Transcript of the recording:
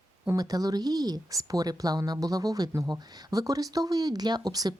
У металургії спори плауна булавовидного використовують для обсипання.